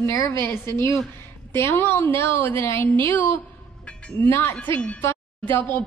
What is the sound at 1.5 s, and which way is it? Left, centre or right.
A woman's voice, left.